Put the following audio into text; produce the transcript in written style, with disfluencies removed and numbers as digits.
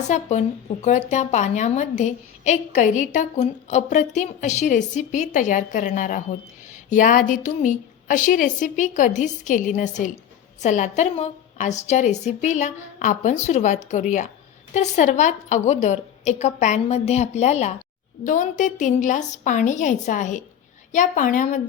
आज आपण उकळत्या पाण्यामध्ये एक कैरी टाकून अप्रतिम अशी रेसिपी तयार करणार आहोत. याआधी तुम्ही अशी रेसिपी कधीच केली नसेल. चला तर मग आजच्या रेसिपीला आपण सुरुवात करूया. तर सर्वात अगोदर एका पॅनमध्ये आपल्याला 2 ते 3 ग्लास पाणी घ्यायचं आहे. या पाण्यामध्ये